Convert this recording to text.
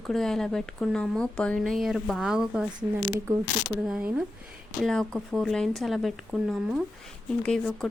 చిక్కుడుకాయ ఇలా పెట్టుకున్నాము. పోయిన ఇయర్ బాగా కాసిందండి గోరుచిక్కుడుకాయను. ఇలా ఒక 4 లైన్స్ అలా పెట్టుకున్నాము. ఇంకా ఇవి ఒక.